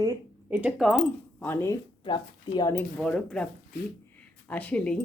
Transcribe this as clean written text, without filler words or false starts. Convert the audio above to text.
এটা কম, অনেক প্রাপ্তি, অনেক বড় প্রাপ্তি আসলেই।